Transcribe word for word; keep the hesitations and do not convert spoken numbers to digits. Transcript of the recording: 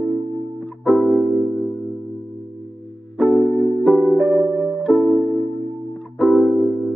(no speech)